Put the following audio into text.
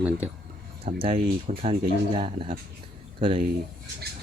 มันจะ ทำได้ค่อนข้างจะยุ่งยากนะครับ ก็เลย